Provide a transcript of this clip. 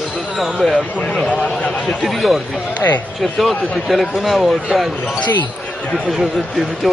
No, beh, alcuni no. Se ti ricordi, certe volte ti telefonavo a casa. Sì. E ti facevo sentire, mettevo.